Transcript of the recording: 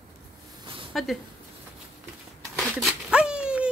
Hadi. Hadi. Ay!